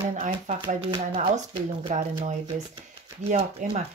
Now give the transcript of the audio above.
Einfach, weil du in einer Ausbildung gerade neu bist, wie auch immer.